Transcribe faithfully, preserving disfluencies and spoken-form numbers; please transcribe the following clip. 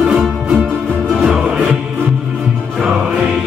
Jolene, Jolene.